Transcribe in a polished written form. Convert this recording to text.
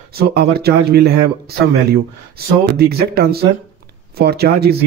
So our charge will have some value. So the exact answer for charge is